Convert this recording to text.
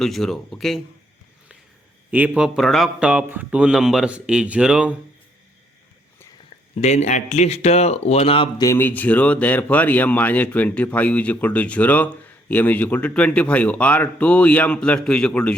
To 0. Okay. If a product of two numbers is 0, then at least one of them is 0. Therefore, m minus 25 is equal to 0, m is equal to 25, or 2m plus 2 is equal to.